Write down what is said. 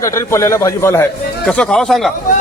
गटारी पडलेला भाजीपाला आहे, कसं खावा सांगा.